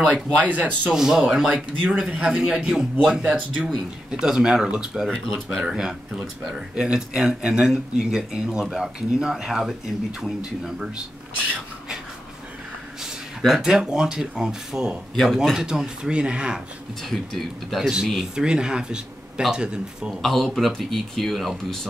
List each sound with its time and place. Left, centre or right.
0.0 s speech: right
0.9 s speech: centre
13.0 s speech: centre
17.1 s speech: centre
20.2 s speech: centre